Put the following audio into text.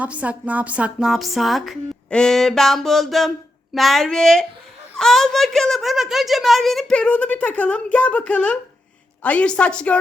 Yapsak, ne yapsak, ne yapsak? Ben buldum. Merve. Al bakalım. Irmak, önce Merve'nin peruğunu bir takalım. Gel bakalım. Hayır, saç gör.